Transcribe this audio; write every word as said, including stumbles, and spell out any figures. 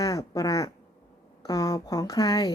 ประกอบของใคร